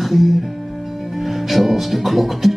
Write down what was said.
Zoals de klok.